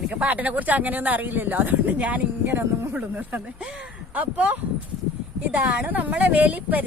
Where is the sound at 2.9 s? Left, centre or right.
Right.